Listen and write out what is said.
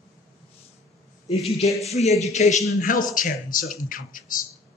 If you get free education and healthcare in certain countries.